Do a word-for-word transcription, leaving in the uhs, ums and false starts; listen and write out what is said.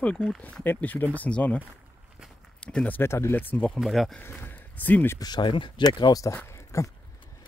Voll gut, endlich wieder ein bisschen Sonne. Denn das Wetter die letzten Wochen war ja ziemlich bescheiden. Jack, raus da. Komm.